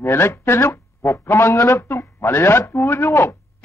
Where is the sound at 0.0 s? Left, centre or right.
Left.